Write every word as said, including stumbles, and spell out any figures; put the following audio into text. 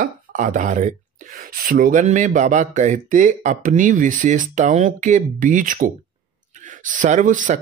आधार है। स्लोगन में बाबा कहते, अपनी विशेषताओं के बीच को सर्व।